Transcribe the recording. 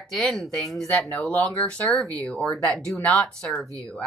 In things that no longer serve you or that do not serve you.